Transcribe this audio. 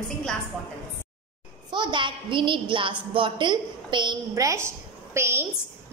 Using glass bottles. For that we need glass bottle, paintbrush, paints,